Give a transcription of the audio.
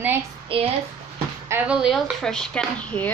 Next is I have a little trash can here.